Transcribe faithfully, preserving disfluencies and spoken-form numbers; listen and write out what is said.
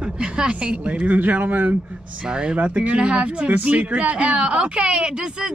Hi. Ladies and gentlemen, sorry about the key, You're gonna have to beep the secret key that out. Okay, this is.